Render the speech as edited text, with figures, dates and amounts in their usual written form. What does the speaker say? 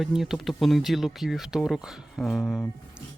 Дні, тобто понеділок і вівторок.